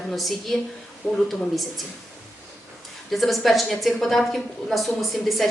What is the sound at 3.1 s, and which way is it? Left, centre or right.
Speech, centre.